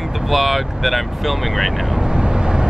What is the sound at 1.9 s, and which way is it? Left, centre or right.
Vehicle, right.